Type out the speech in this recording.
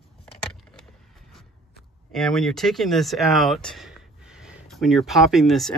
And when you're taking this out, when you're popping this